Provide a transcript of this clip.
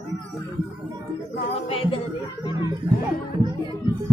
Pendek tadi.